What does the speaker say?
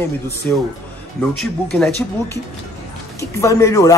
Do seu notebook, netbook. O que que vai melhorar?